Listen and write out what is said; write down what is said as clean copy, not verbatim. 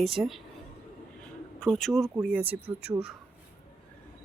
এই যে প্রচুর কুড়ি আছে, প্রচুর।